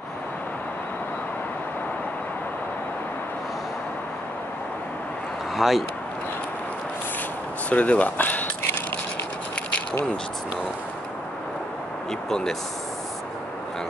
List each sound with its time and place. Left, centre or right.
5.6 s speech: centre
7.7 s speech: left
12.3 s speech: centre